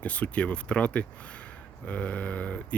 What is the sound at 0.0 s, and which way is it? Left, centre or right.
Speech, centre.